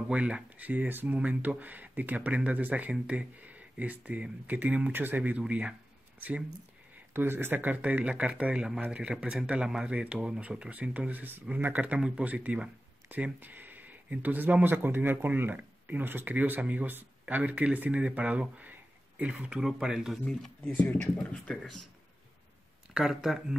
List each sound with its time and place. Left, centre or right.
0.1 s speech: centre
20.2 s speech: centre
22.9 s speech: centre